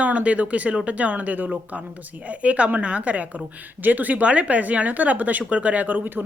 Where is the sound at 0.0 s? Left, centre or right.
Right.